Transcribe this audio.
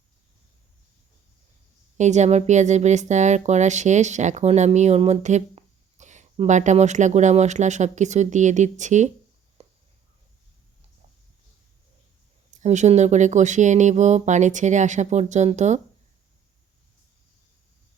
এই যে আমার পেঁয়াজের বেরেস্তা করা শেষ। এখন আমি ওর মধ্যে বাটা মশলা, গুঁড়া মশলা সব কিছু দিয়ে দিচ্ছি। আমি সুন্দর করে কষিয়ে নিব পানি ছেড়ে আসা পর্যন্ত।